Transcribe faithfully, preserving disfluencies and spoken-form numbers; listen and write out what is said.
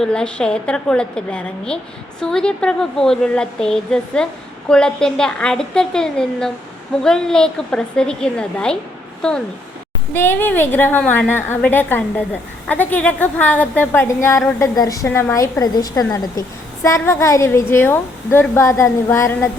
ക്ഷേത്രക്കുളത്തിലിറങ്ങി. സൂര്യപ്രഭ പോലുള്ള തേജസ്സ് കുളത്തിന്റെ അടിത്തട്ടിൽ നിന്നും മുകളിലേക്ക് പ്രസരിക്കുന്നതായി തോന്നി. ദേവീ വിഗ്രഹമാണ് അവിടെ കണ്ടത്. അത് കിഴക്ക് ഭാഗത്ത് പടിഞ്ഞാറോട്ട് ദർശനമായി പ്രതിഷ്ഠ നടത്തി. സർവകാര്യ വിജയവും ദുർബാധ നിവാരണ.